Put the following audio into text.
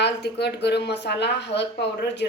लाल तिखट, गरम मसाला, हळद पावडर, जिरा.